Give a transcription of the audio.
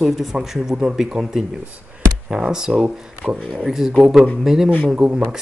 If the function would not be continuous. Yeah, so there exists global minimum and global maximum.